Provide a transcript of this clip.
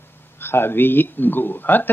Cha bhi gu fada.